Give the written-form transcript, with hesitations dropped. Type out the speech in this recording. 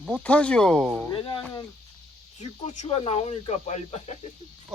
못하죠. 왜냐하면 뒷고추가 나오니까 빨리빨리.